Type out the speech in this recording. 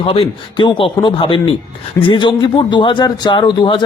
হবেন কেউ কখনো ভাবেননি। যে জঙ্গিপুর 2004 ও 2000।